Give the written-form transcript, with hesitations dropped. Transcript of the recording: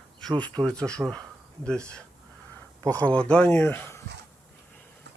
Чувствується, що десь похолодання.